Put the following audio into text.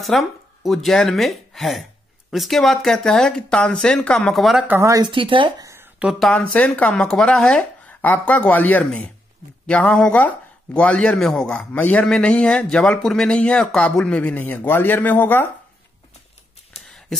आश्रम उज्जैन में है। इसके बाद कहता है कि तानसेन का मकबरा कहाँ स्थित है? तो तानसेन का मकबरा है आपका ग्वालियर में। यहां होगा, ग्वालियर में होगा, मैहर में नहीं है, जबलपुर में नहीं है और काबुल में भी नहीं है, ग्वालियर में होगा।